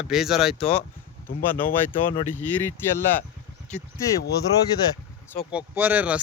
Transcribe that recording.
ಬೇಜಾರಾಯಿತು, ತುಂಬ ನೋವಾಯಿತು. ನೋಡಿ, ಈ ರೀತಿ ಎಲ್ಲ ಕಿತ್ತಿ ಒದರೋಗಿದೆ. ಸೊ ಕೊಕ್ಕರೆ.